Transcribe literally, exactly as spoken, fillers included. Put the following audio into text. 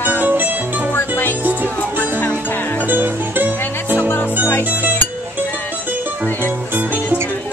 Four links to a one pound pack. And it's a little spicier than the, the sweet Italian.